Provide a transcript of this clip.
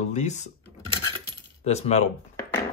Release this metal.